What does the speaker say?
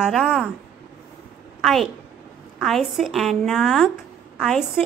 आई, ice ऐनक, ice.